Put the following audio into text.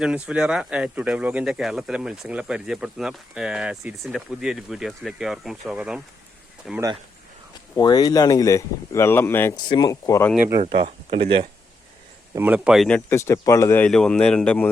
John's today വ്ലോഗിന്റെ കേരളത്തിലെ മത്സ്യങ്ങളെ പരിചയപ്പെടുത്തുന്ന സീരീസിന്റെ പുതിയൊരു വീഡിയോസിലേക്ക് അവർക്കും സ്വാഗതം. നമ്മുടെ പുഴയിലാണെങ്കിലേ വെള്ളം മാക്സിമം കുറഞ്ഞിട്ടുണ്ട് കേട്ടോ. കണ്ടില്ലേ, നമ്മൾ 18 സ്റ്റെപ്പാണുള്ളത്. അതിൽ 1 2 3.